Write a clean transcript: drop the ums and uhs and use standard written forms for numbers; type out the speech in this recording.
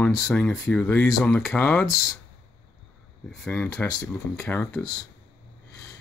Seeing a few of these on the cards. They're fantastic looking characters.